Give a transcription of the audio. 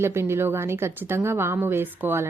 పిండిలో కానీ ఖచ్చితంగా వాము వేసుకోవాలి.